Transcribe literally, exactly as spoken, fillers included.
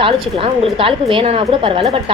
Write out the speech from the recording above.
தாளிச்சிக்கலாம். உங்களுக்கு தாளிப்பு வேணாம்னா கூட பரவாயில்ல, பட்.